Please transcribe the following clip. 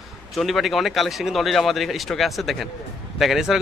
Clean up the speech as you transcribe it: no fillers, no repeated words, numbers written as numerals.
Chandi batik অনেক collection কিন্তু already আমাদের স্টকে আছে। দেখেন দেখেন, এছাড়া।